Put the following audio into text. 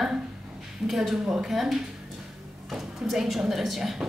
Hingkhe jung bo khe. Thipjai chung dere che.